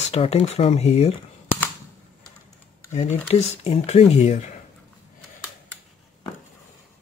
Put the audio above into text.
Starting from here and it is entering here.